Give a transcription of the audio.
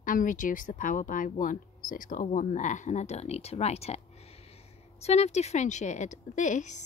and reduce the power by 1. So it's got a 1 there and I don't need to write it. So when I've differentiated this,